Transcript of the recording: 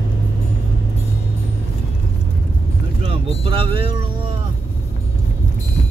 Tak to vám opravil, no a.